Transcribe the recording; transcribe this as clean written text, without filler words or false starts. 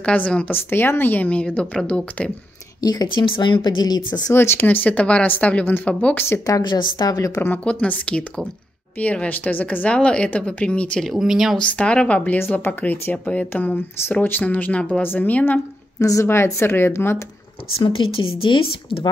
Заказываем постоянно, я имею в виду продукты. И хотим с вами поделиться. Ссылочки на все товары оставлю в инфобоксе, также оставлю промокод на скидку. Первое, что я заказала, это выпрямитель. У меня у старого облезло покрытие, поэтому срочно нужна была замена. Называется Redmond. Смотрите, здесь два.